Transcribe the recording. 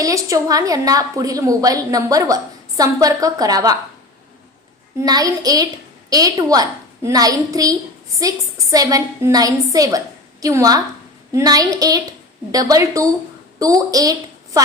शैलेश चव्हाण यांना पुढील मोबाईल नंबरवर संपर्क करावा: 9881936797 किंवा 982228.